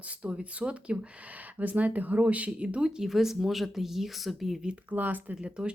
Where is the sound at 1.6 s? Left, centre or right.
Right; by 3.0 s centre.